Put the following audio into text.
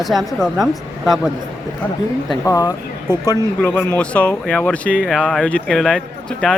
असे आमचे प्रोग्राम्स राबवत असतात. Thank you. Konkan global महोत्सव यावर्षी आयोजित केलेला आहे. त्या.